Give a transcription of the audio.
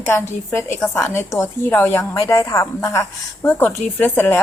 การ refresh เอกสารในตัวที่เรายังไม่ได้ทำนะคะ เมื่อกด refresh เสร็จแล้ว